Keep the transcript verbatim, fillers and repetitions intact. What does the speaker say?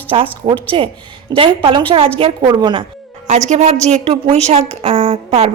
চাষ করছে। যাই হোক, পালং শাক আজকে আর করবো না, আজকে ভাবছি একটু পুঁই শাক পারবো।